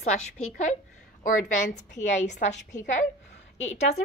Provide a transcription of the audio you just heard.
slash Pico or Advanced PA slash Pico. It doesn't